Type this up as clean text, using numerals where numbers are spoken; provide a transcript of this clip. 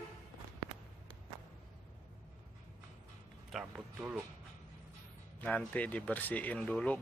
Cabut dulu. Nanti dibersihin dulu.